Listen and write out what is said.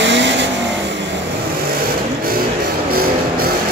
(no speech)